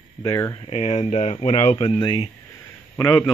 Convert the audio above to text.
There, and when I open the